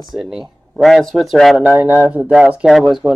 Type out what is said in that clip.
Sydney. Ryan Switzer out of 99 for the Dallas Cowboys going